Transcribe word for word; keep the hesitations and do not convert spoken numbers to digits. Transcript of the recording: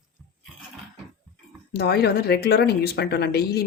இந்த ஆயிலை வந்து ரெகுலராக நீங்கள் யூஸ் பண்ணிட்டு வரலாம். டெய்லி.